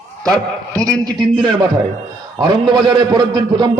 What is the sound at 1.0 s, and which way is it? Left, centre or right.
A man's voice, centre.